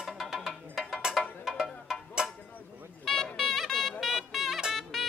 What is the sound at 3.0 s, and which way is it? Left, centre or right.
Music, centre.